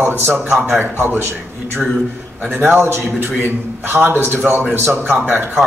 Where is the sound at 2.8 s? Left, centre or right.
Right.